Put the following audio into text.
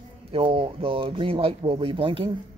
The green light will be blinking.